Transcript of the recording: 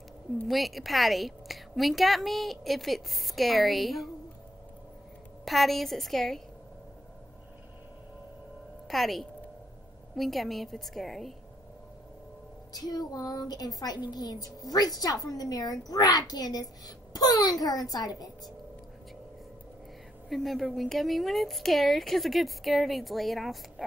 Wink, Patty, wink at me if it's scary. Oh, no. Patty, is it scary? Patty, wink at me if it's scary. Two long and frightening hands reached out from the mirror and grabbed Candace, pulling her inside of it. Remember, wink at me when it's scared, because it gets scared easily, and I'll